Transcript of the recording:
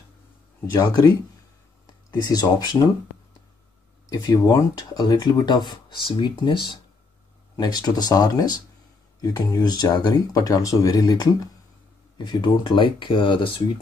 Jaggery. This is optional. If you want a little bit of sweetness next to the sourness, you can use jaggery, but also very little. If you don't like the sweet.